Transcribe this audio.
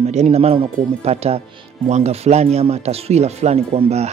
Yani ina maana unakuwa umepata mwanga fulani ama taswira fulani kwamba.